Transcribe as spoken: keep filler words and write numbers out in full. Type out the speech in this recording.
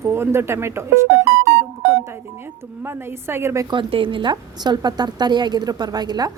ಒಂದು ಟೊಮೆಟೊ ಇಷ್ಟು ಹಾಕಿ ರುಬ್ಕೊತಾ ಇದ್ದೀನಿ. ತುಂಬ ನೈಸಾಗಿರಬೇಕು ಅಂತ ಏನಿಲ್ಲ, ಸ್ವಲ್ಪ ತರ್ತರಿಯಾಗಿದ್ರೂ ಪರವಾಗಿಲ್ಲ.